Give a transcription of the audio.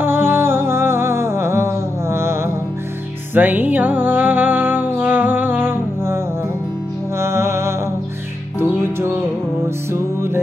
सैया तू जो।